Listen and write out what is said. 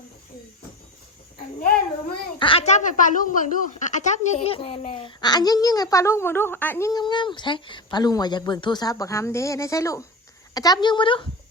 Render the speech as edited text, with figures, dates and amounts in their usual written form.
อันแม่มือ อ่ะจับให้ป้าลุงเบิ่งดูอ่ะจับยึกยึก แม่แม่ อ่ะยึงยึงให้ป้าลุงเบิ่งดูอ่ะยึงงามๆใช่ป้าลุงว่าอยากเบิ่งโทรศัพท์บักคำเด้ได้ใช่ลูกอ่ะจับยึงมาดู